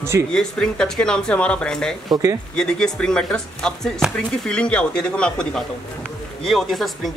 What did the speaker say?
जी। ये spring touch के नाम से हमारा ब्रांड है। ओके। ये देखिए स्प्रिंग मैट्रेस। अब से स्प्रिंग की फीलिंग क्या होती है देखो मैं आपको दिखाता हूँ। ये होती है सर स्प्रिंग।